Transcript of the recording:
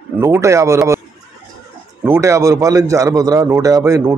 150 రూపాయల నుంచి ఆరంభ ధర 150.